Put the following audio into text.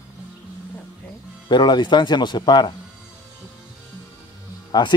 Pero la distancia nos separa. Así.